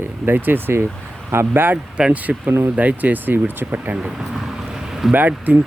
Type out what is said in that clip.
దయచేసి ఆ బ్యాడ్ ఫ్రెండ్షిప్ను దయచేసి విడిచిపెట్టండి. Bad thing.